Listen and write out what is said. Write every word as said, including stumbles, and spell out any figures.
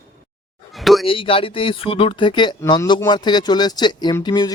তো এই গাড়িতেই সুদূর থেকে নন্দকুমার থেকে চলে এসছে এমটি মিউজিক।